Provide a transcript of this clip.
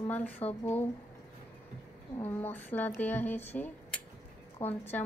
Normal ସବୁ ମସଲା ଦିଆହେଇଛି, କଞ୍ଚା।